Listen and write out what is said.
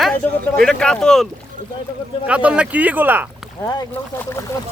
এটা কাতল, কাতল না কি এগুলা? হ্যাঁ, এগুলো।